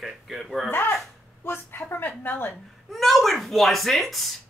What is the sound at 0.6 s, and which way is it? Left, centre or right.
A woman's voice, left.